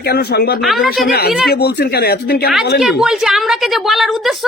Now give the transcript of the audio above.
কেন সংবাদ মাধ্যমের সামনে আজকে বলছেন কেন? এতদিন কেন বলেননি? আজকে বলছি, আমরাকে যে বলার উদ্দেশ্য।